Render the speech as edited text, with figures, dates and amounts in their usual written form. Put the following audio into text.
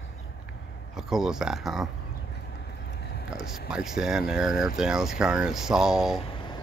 How cool is that, huh? Got the spikes in there and everything else covered in salt.